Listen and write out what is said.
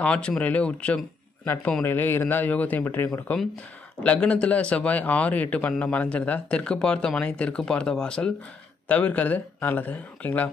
ஆட்சி முறையிலே உச்ச நட்பு முறையிலே இருந்தால் யோகத்தையும் வெற்றியும் கொடுக்கும். லக்னத்தில் செவ்வாய் 6, 8, 12 மறைஞ்சிருந்தால் தெற்கு பார்த்த மனை, தெற்கு பார்த்த வாசல் தவிர்க்கிறது நல்லது. ஓகேங்களா?